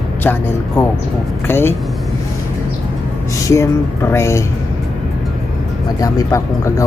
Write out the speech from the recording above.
Channel ko. Okay? Siyempre, madami pa akong gagawin.